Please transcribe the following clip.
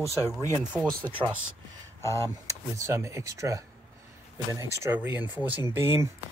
Also reinforce the truss with an extra reinforcing beam.